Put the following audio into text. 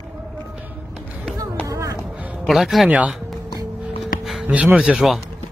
你怎么来了？我来看看你啊。你什么时候结束啊？